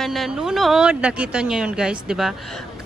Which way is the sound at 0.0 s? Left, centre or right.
Centre.